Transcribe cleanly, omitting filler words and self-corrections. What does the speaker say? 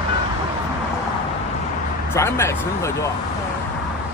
专卖青稞酒。